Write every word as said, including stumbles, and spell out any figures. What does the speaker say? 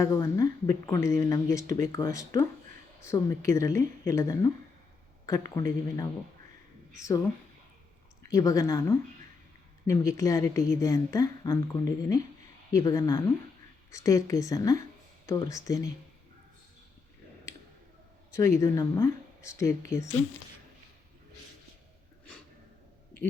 ಜಾಗವನ್ನು ಬಿಟ್ಕೊಂಡಿದ್ದೀವಿ, ನಮಗೆ ಎಷ್ಟು ಬೇಕೋ ಅಷ್ಟು. ಸೊ ಮಿಕ್ಕಿದ್ರಲ್ಲಿ ಎಲ್ಲದನ್ನು ಕಟ್ಕೊಂಡಿದ್ದೀವಿ ನಾವು. ಸೊ ಇವಾಗ ನಾನು ನಿಮಗೆ ಕ್ಲಾರಿಟಿ ಇದೆ ಅಂತ ಅಂದ್ಕೊಂಡಿದ್ದೀನಿ. ಇವಾಗ ನಾನು ಸ್ಟೇರ್ ಕೇಸನ್ನು ತೋರಿಸ್ತೀನಿ. ಸೊ ಇದು ನಮ್ಮ ಸ್ಟೇರ್ ಕೇಸು.